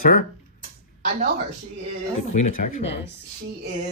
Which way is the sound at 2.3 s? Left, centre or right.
Left.